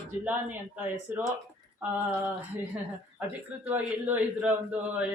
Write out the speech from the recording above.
ಜಿಲಾನಿ ಅಂತ ಹೆಸರು. ಅಧಿಕೃತವಾಗಿ ಎಲ್ಲೂ ಇದರ ಒಂದು.